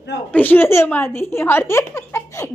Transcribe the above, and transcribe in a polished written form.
पिशवी दे माझी. अरे.